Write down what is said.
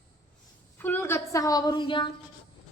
फुल गच्च हवा भरून घ्या.